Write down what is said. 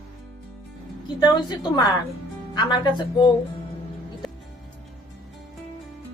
কিতা হয়েছে তোমার? আমার কাছে কও।